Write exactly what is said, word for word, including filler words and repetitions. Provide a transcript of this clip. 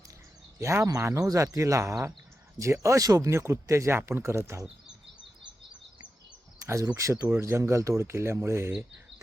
ह्या मानवजातीला जे अशोभनीय कृत्य जे आपण करत आहोत, आज वृक्षतोड, जंगलतोड केल्यामुळे.